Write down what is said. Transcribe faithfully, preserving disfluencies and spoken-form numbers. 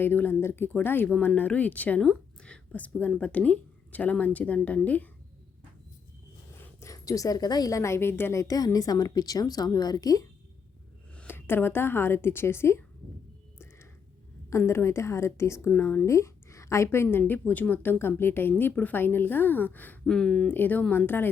ముత్తైదువులందరికీ కూడా ఇవ్వమన్నారు, ఇచ్చాను. పసుపు గణపతిని చాలా మంచిదంటండి. చూశారు కదా, ఇలా నైవేద్యాలు అయితే అన్నీ సమర్పించాం స్వామివారికి. తర్వాత హారతి ఇచ్చేసి అందరం అయితే హారతి తీసుకున్నామండి. అయిపోయిందండి పూజ మొత్తం కంప్లీట్ అయింది. ఇప్పుడు ఫైనల్గా ఏదో మంత్రాలు.